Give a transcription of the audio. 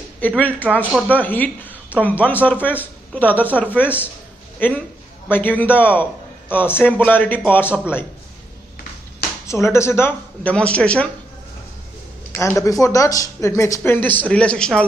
It will transfer the heat from one surface to the other surface in by giving the same polarity power supply. So let us see the demonstration, and before that let me explain this relay section.